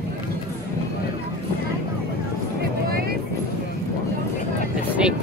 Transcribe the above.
I think.